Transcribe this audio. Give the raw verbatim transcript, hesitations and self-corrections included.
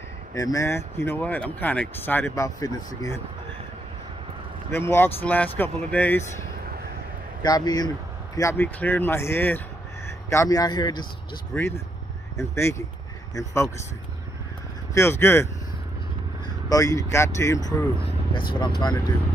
And man, you know what? I'm kinda excited about fitness again. Them walks the last couple of days got me in, got me clearing my head, got me out here just, just breathing and thinking and focusing. Feels good. But you got to improve. That's what I'm trying to do.